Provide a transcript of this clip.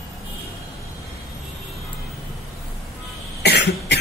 (no speech)